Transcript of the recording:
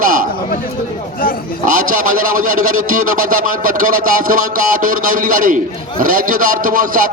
आजच्या मैदानामध्ये या ठिकाणी 3 नंबरचा मान पटकावला. तास क्रमांक 8 वर नवली गाडी रणजित आर्थमोल. 7.